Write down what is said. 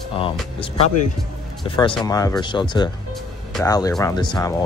It's probably the first time I ever showed up to the outlet around this time.